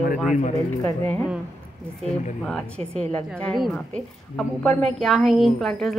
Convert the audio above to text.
वहाँ से वेल्ड कर रहे हैं जिसे अच्छे से लग जाए वहाँ पे। अब ऊपर में क्या हैंगिंग प्लांटर्स।